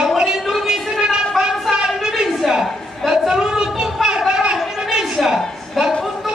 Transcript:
Yang melindungi segenap bangsa Indonesia dan seluruh tumpah darah Indonesia, dan untuk